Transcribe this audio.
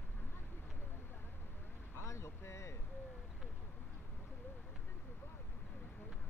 강아지 보내는 줄 알았거든. 강아지 옆에. 일단 그거 거의.